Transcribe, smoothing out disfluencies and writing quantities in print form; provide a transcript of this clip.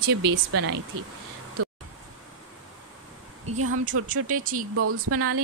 Base बनाई थी। तो ये हम छोटे छोटे चीक बाउल्स बना लें।